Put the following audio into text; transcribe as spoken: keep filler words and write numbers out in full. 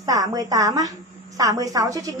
Xả mười tám á, xả mười sáu cho chị.